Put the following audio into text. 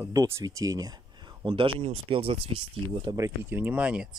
До цветения. Он даже не успел зацвести. Вот обратите внимание,